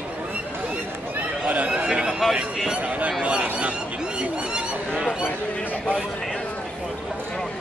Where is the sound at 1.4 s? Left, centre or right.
Right.